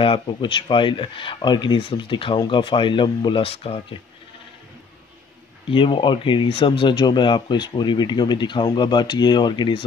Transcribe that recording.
आपको कुछ file organisms दिखाऊंगा फाइलम मोलस्का के। ये वो ऑर्गेनिजम्स हैं जो मैं आपको इस पूरी वीडियो में दिखाऊंगा, बट ये ऑर्गेनिज्म।